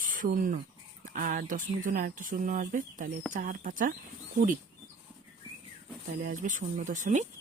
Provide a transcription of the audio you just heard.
0, আর দশমিক জন্য আরেকটা শূন্য আসবে, তাহলে 4 5 20, তাহলে আসবে 0.